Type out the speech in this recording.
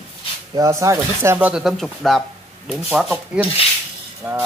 Thì size của chiếc xe đo từ tâm trục đạp đến khóa cọc yên là.